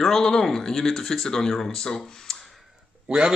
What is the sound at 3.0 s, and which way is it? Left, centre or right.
Speech, right.